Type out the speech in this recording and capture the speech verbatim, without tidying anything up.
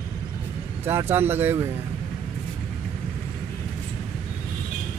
चार चांद लगाए हुए हैं।